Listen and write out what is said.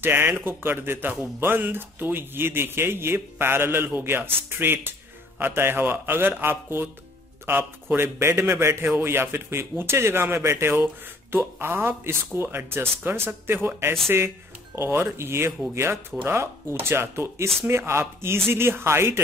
Stand को कर देता हूं बंद, तो ये देखिए ये पैरेलल हो गया, स्ट्रेट आता है हवा। अगर आप थोड़े बेड में बैठे हो या फिर कोई ऊंचे जगह में बैठे हो तो आप इसको एडजस्ट कर सकते हो ऐसे, और ये हो गया थोड़ा ऊंचा। तो इसमें आप इजीली हाइट।